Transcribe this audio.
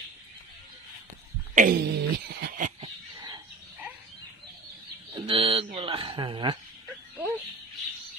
Aduh, bola.